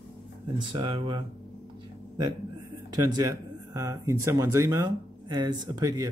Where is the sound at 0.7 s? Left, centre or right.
Centre.